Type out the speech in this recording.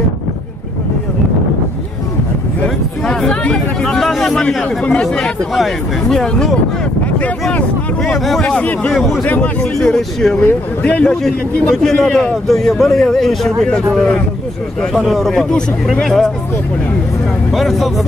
На даний момент. Ні, ну, ви в вузькому крузі рішили. Де люди, які вам Тоді треба, в мене є інший вихід на зустріч до пану Роману. Тітушок привезли з Костополя. Перш за все,